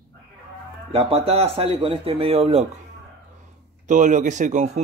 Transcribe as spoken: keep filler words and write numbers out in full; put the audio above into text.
La patada sale con este medio block. Todo lo que es el conjunto.